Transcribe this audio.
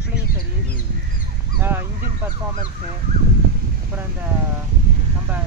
சரி, engine performance, அப்புறம் இந்த நம்ம.